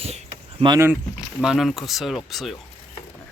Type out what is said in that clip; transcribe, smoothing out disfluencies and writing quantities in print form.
많은 것을 없어요.